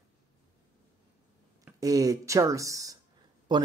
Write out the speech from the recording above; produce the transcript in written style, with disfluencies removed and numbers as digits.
Charles pone.